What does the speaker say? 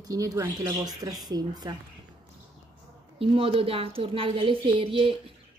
Durante la vostra assenza, in modo da tornare dalle ferie.